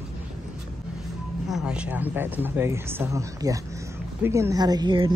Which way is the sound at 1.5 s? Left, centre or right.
Centre.